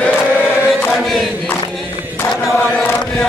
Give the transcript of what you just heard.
Vijana wale.